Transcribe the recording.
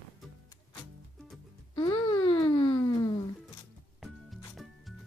Mmm.